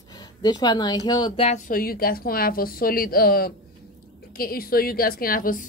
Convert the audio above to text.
They trying to heal that so you guys can have a solid, so you guys can have a